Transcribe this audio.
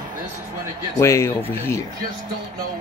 Way over here.